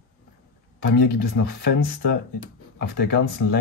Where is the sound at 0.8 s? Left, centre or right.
Left.